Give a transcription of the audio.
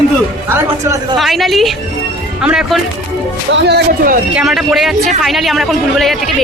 Finally আমরা এখন, ক্যামেরাটা পড়ে যাচ্ছে, ফাইনালি আমরা এখন ভুলভুলাইয়া থেকে।